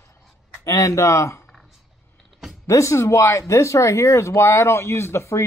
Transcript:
And this right here is why I don't use the free